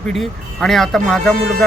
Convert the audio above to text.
पिढी आणि आता माझा मुलगा.